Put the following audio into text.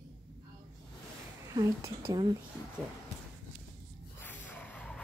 Right down here.